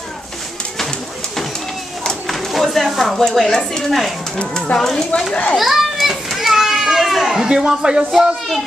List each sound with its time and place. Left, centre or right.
2.2 s speech: centre
5.3 s a child's voice: left
5.6 s children playing: centre